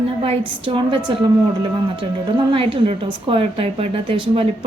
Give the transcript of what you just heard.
പിന്നെ white stone വെച്ചിട്ടുള്ള model വന്നിട്ടുണ്ട് കേട്ടോ. നന്നായിട്ടുണ്ട് കേട്ടോ. സ്ക്വയർ ടൈപ്പായിട്ട് അത്യാവശ്യം വലിപ്പം.